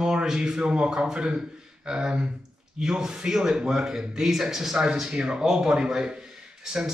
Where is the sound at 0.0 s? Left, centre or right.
Right.